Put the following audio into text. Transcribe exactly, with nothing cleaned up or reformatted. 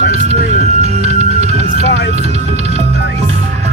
Times three. Times five. Nice.